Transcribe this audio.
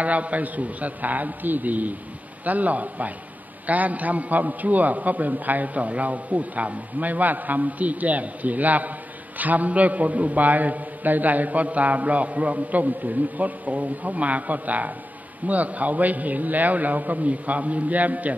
เราไปสู่สถานที่ดีตลอดไปการทำความชั่วก็เป็นภัยต่อเราผู้ทำไม่ว่าทำที่แจ้งที่ลับทำด้วยกลอุบายใดๆก็ตามหลอกลวงต้มตุ๋นคดโกงเข้ามาก็ตามเมื่อเขาไว้เห็นแล้วเราก็มีความยิ้มแย้มแจ่ม